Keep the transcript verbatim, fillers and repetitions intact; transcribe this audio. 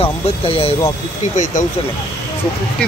ஐம்பத்தையாயிரம் ரூபா, fifty five thousand. So fifty.